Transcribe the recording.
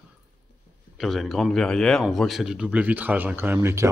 Là, vous avez une grande verrière, on voit que c'est du double vitrage, hein, quand même les carreaux.